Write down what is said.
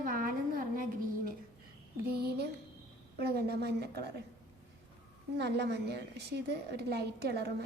വാലെന്ന് പറഞ്ഞാൽ ഗ്രീന് ഇവിടെ കണ്ട മഞ്ഞ കളറ്, ഇത് നല്ല മഞ്ഞയാണ്. പക്ഷേ ഇത് ഒരു ലൈറ്റ് കളറ്.